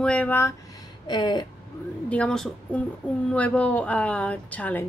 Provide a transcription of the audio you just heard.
Nueva, digamos, un nuevo challenge.